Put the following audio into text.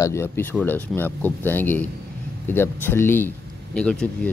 जो एपिसोड है उसमें आपको बताएंगे कि जब छल्ली निकल चुकी हो।